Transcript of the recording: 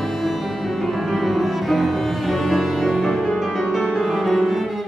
(no speech)